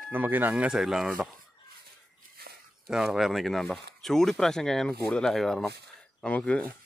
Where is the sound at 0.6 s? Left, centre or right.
Centre.